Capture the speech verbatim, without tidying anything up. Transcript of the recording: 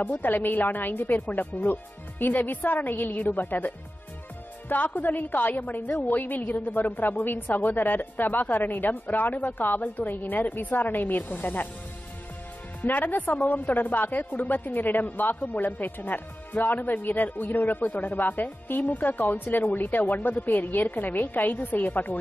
பிரபு தலைமையிலான ஐந்து பேர் கொண்ட குழு இந்த விசாரணையில் ஈடுபட்டது. தாக்குதலில் காயமடைந்து ஓய்வில் இருந்து வரும் பிரபுவின் சகோதரர் பிரபாகரனிடம் ராணுவ காவல்துறையினர் விசாரணை மேற்கொண்டனர். நடந்த சம்பவம் தொடர்பாக குடும்பத்தினரிடம் வாக்குமூலம் பெற்றனர். ராணுவ வீரர் உயிரிழப்பு தொடர்பாக திமுக கவுன்சிலர் உள்ளிட்ட ஒன்பது பேர் ஏற்கனவே கைது செய்யப்பட்டுள்ளனர்.